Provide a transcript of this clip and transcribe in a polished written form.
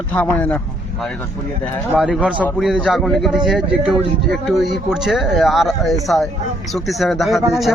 থামায় না এখন। বাড়ি ঘর সব পুড়িয়ে দিয়েছে, আগুন লেগে দিয়েছে। যে কেউ একটু ই করছে আর শক্তি দেখা দিয়েছে।